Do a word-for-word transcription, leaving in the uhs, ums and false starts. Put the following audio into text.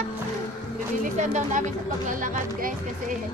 Bibilisan daw namin sa paglalakad, guys, kasi.